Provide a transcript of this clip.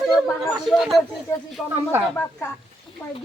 আমরা।